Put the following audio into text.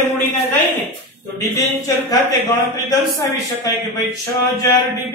મૂડીના જાય ને, તો ડિબેન્ચર ખાતે ગણતરી દર્શાવી શકાય કે ભાઈ 6000.